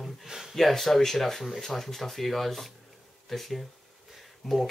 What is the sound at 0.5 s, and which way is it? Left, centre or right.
Speech, centre.